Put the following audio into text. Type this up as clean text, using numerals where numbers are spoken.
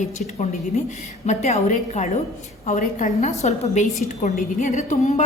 ಹೆಚ್ಚಿಟ್ಕೊಂಡಿದ್ದೀನಿ. ಮತ್ತು ಅವರೆಕಾಳನ್ನ ಸ್ವಲ್ಪ ಬೇಯಿಸಿಟ್ಕೊಂಡಿದ್ದೀನಿ. ಅಂದರೆ ತುಂಬ.